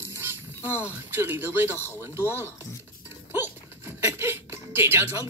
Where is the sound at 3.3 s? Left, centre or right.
Right.